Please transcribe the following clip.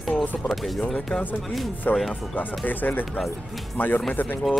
Para que ellos descansen y se vayan a su casa. Ese es el estadio. Mayormente tengo